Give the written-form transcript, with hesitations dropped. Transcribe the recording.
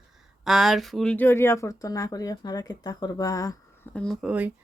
আর ফুল জরিয়া পড়তো না করি আপনারা কিতা করবা? আমি কই।